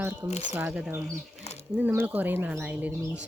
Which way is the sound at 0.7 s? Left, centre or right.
Centre.